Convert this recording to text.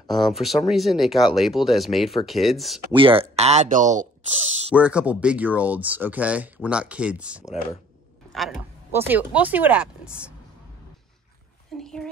For some reason, it got labeled as made for kids. We are adults. We're a couple big-year-olds, okay? We're not kids. Whatever. I don't know. We'll see. We'll see what happens. And here